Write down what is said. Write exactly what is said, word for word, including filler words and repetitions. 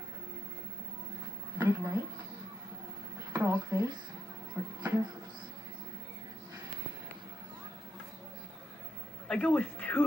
Midnight, Frogface, or Tearfulness? I go with two.